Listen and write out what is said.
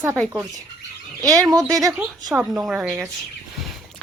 সাফাই করছে, এর মধ্যে দেখো সব নোংরা হয়ে গেছে।